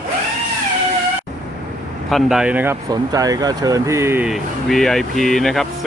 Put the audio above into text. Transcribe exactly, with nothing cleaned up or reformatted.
ท่านใดนะครับสนใจก็เชิญที่ วี ไอ พี นะครับ